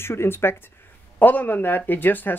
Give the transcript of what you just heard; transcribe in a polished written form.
Should inspect. Other than that, it just has